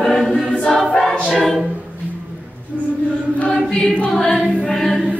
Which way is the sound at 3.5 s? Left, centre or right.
Centre.